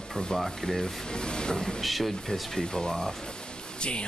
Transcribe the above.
Provocative, should piss people off. Damn.